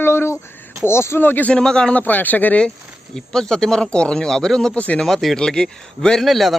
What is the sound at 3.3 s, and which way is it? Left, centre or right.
Speech, centre.